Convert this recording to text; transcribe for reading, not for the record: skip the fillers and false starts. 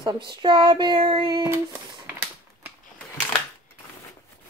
Some strawberries.